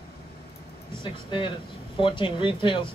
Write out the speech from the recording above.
6 theaters, 14 retail.